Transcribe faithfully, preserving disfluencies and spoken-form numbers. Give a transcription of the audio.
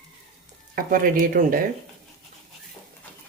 അപ്പം റെഡി ആയിട്ടുണ്ട്.